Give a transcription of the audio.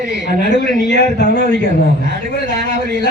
நடுவுல நீ யார் தானாதிக்கிறா? நடுவுல தானாவதி.